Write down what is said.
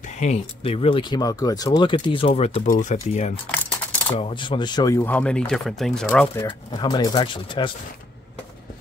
Paint. They really came out good. So we'll look at these over at the booth at the end. So I just want to show you how many different things are out there and how many I've actually tested.